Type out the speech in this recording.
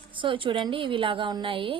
So చూడండి, ఇవి ఇలాగా ఉన్నాయి.